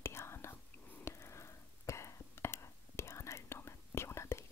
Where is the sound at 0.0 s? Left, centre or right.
Left.